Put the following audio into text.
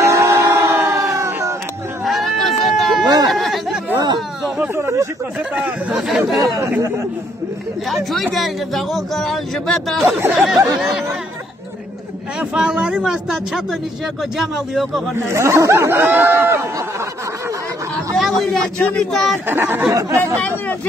زاغو سورا نیشی کوسیتان۔ یا چھوئی گئے کہ زاغو کران شبتا۔ اے فاواری مستا چھتو نیشیکو جامہ لویوکو غونہ۔ یا چومیتان۔